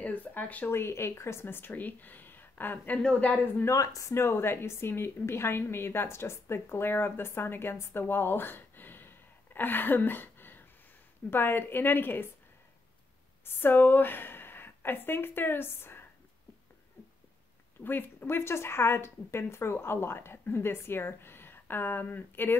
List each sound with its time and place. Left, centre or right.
0.0 s speech: left
0.7 s a woman's voice: left
3.6 s a woman's voice: left
13.6 s speech: left
17.8 s a woman's voice: left